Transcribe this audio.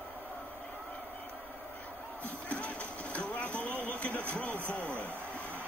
Garoppolo looking to throw for it.